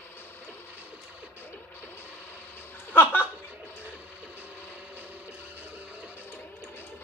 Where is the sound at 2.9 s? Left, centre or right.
Left.